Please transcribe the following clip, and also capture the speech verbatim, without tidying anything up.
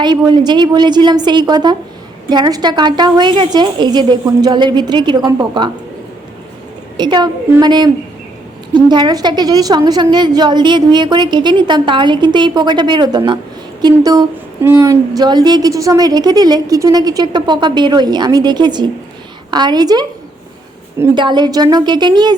তাই বলে যেই বলেছিলাম সেই কথা, ঢ্যাঁড়সটা কাটা হয়ে গেছে। এই যে দেখুন জলের ভিতরে কীরকম পোকা। এটা মানে ঢ্যাঁড়সটাকে যদি সঙ্গে সঙ্গে জল দিয়ে ধুয়ে করে কেটে নিতাম তাহলে কিন্তু এই পোকাটা বেরোতো না, কিন্তু জল দিয়ে কিছু সময় রেখে দিলে কিছু না কিছু একটা পোকা বেরোয়, আমি দেখেছি। আর এই যে ডালের জন্য কেটে নিয়ে।